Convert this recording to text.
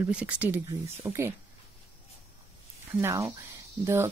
Be 60 degrees. Okay, now the